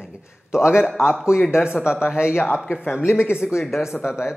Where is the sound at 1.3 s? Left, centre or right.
Left.